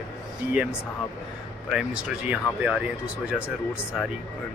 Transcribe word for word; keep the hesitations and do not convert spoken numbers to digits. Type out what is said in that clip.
P M साहब, prime minister जी यहाँ पे आ रहे हैं, तो उस वजह से रोड सारी।